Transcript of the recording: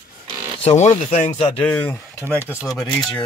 So one of the things I do to make this a little bit easier